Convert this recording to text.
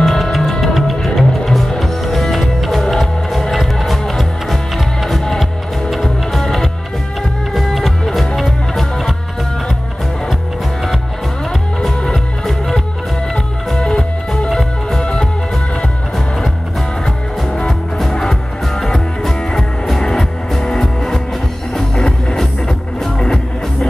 (no speech)